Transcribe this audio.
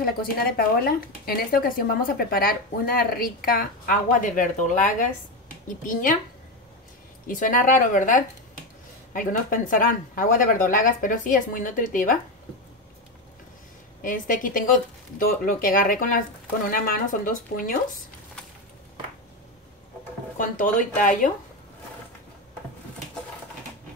A la cocina de Paola. En esta ocasión vamos a preparar una rica agua de verdolagas y piña. Y suena raro, ¿verdad? Algunos pensarán, agua de verdolagas, pero sí es muy nutritiva. Aquí tengo lo que agarré con una mano, son dos puños con todo y tallo.